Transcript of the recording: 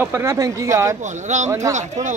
ऊपर ना फेंकी यार। आराम, थोड़ा थोड़ा।